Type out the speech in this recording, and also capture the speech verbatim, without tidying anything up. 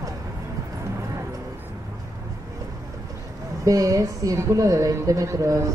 B, círculo de veinte metros.